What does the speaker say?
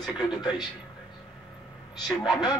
Secret d'État ici. C'est moi-même.